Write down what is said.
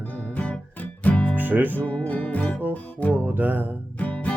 W krzyżu ochłoda.